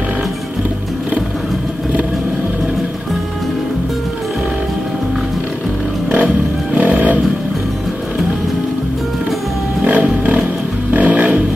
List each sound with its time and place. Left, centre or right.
6.1 s music: right
9.8 s music: right
10.0 s wild animals: right
10.9 s vehicle: right